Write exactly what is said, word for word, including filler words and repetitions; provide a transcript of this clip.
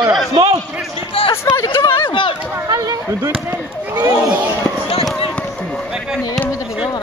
Smout! Smout, kom maar! We doen. Nee, dat moet er wel.